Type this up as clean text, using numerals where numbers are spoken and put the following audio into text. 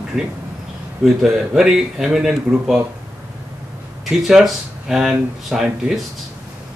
With a very eminent group of teachers and scientists.